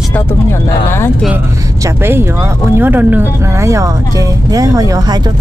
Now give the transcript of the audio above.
Tao tụi nhỏ là chị chả bé giờ ôn nhớ đâu nữa là giờ chị nhé họ giờ hai cho.